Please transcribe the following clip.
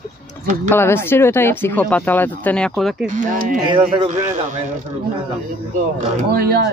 Ale ve středu je tady psychopat, ale ten jako taky. Já zase dobře neznám, já zase dobře neznám.